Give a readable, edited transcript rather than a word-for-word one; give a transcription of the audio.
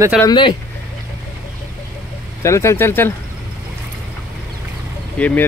चलन दे, चल चल चल चल। ये मेरे।